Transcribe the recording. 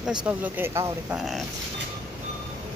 Let's go look at all the finds.